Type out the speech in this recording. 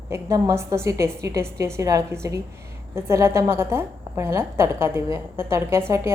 एकदम मस्त अशी टेस्टी टेस्टी अशी डाळ खिचडी. तर चला तर मग आता आपण ह्याला तडका देऊया. तर तडक्यासाठी.